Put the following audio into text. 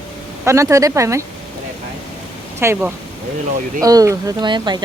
ตอนนั้นเธอได้ไปไหม ไม่ได้ไป ใช่บ่ เออรออยู่ดิ เออเธอทำไมไม่ไป?